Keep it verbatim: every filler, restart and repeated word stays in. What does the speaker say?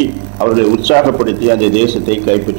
அவர்களை உற்சாகப்படுத்தி அந்த தேசத்தை கைப்பற்றி.